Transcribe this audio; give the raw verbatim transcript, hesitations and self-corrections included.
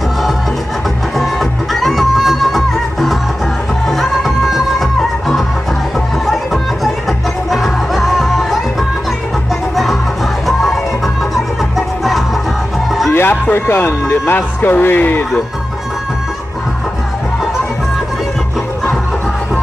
The African, the masquerade.